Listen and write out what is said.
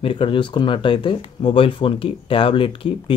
మీరు ఇక్కడ చూసుకున్నట్టయితే మొబైల్ ఫోన్కి, ట్యాబ్లెట్కి,